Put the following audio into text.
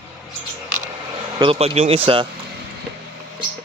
Pero pag yung isa,